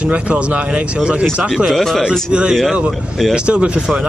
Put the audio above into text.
Records 1980. I was like, exactly. Perfect. There you go. But he still ripped for it.